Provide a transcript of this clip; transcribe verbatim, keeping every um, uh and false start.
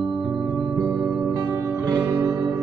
(no speech)